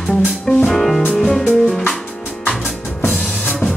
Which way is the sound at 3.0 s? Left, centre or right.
Left.